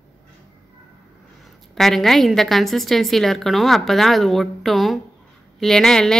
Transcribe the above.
பாருங்கள், இந்த கன்சிஸ்டன்சியில் இருக்கணும். அப்போ தான் அது ஒட்டும். இல்லைன்னா எல்லாம்.